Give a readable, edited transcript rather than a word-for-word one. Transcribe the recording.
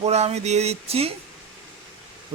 পরে আমি দিয়ে দিচ্ছি।